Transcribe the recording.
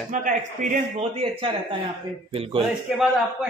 का एक्सपीरियंस बहुत ही अच्छा रहता है यहाँ पे। बिल्कुल। और इसके बाद आपको।